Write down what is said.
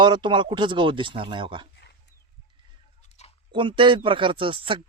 वावरात तुम्हाला कुठंच गवत दिसणार नाही हो का, कोणत्याही प्रकारचं.